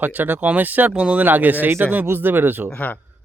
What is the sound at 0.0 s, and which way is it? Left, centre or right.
Speech, right.